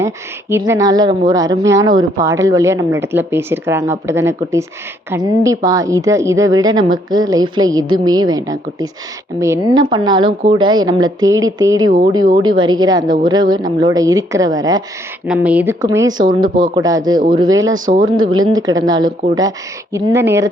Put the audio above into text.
இந்த நாளில் ரொம்ப ஒரு அருமையான ஒரு பாடல் வழியாக நம்மளிடத்துல பேசியிருக்கிறாங்க. அப்படி தானே குட்டீஸ்? கண்டிப்பாக இதை விட நமக்கு லைஃப்பில் எதுவுமே வேண்டாம் குட்டீஸ். நம்ம என்ன பண்ணாலும் கூட நம்மளை தேடி தேடி ஓடி ஓடி வருகிற அந்த உறவு நம்மளோட இருக்கிற வரை நம்ம எதுக்குமே சோர்ந்து போகக்கூடாது. ஒருவேளை சோர்ந்து விழுந்து கிடந்தாலும் கூட இந்த நேரத்தில்.